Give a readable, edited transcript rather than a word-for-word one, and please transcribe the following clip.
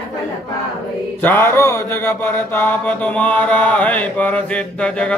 चारों जग परताप तुम्हारा है, परसिद्ध जगत।